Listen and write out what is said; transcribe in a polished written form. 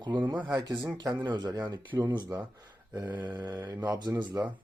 Kullanımı herkesin kendine özel. Yani kilonuzla, nabzınızla.